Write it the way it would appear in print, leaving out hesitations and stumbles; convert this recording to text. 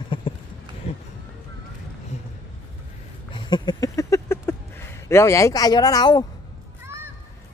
Đi đâu vậy? Có ai vô đó đâu?